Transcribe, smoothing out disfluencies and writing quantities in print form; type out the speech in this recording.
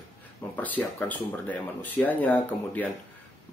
Mempersiapkan sumber daya manusianya, kemudian